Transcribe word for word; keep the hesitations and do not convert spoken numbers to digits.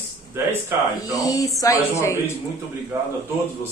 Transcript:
dez K. Então, isso aí, gente. mais uma Vez, muito obrigado a todos vocês.